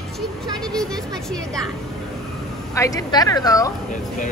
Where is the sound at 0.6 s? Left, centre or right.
Centre.